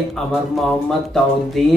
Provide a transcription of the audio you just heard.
Amar Mohammad Tauddin.